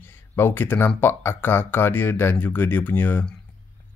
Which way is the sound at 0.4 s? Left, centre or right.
Left.